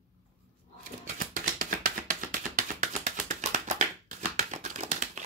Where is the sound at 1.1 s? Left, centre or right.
Right.